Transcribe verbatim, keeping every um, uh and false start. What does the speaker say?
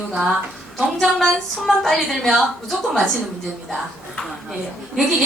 이유가 동작만 손만 빨리 들면 무조건 맞히는 문제입니다. 예, 여기.